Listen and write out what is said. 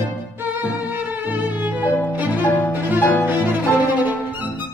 (no speech)